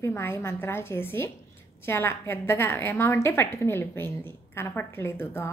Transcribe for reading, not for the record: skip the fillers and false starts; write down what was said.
మాయ మంత్రాలు చేసి చాలా పెద్దగా అమౌంటే పట్టుకుని వెళ్ళిపోయింది, కనపట్టలేదు.